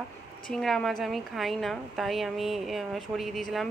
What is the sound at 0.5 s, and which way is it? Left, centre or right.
A woman's voice, centre.